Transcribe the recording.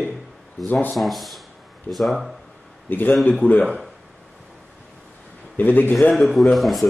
encens, c'est ça? Des graines de couleur. Il y avait des graines de couleur qu'on se